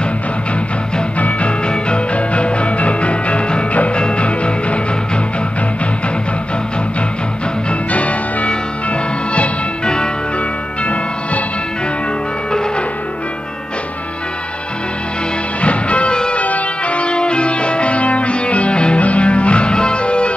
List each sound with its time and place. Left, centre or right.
1.7 s music: left
7.9 s change ringing: left
10.8 s music: left
15.6 s music: left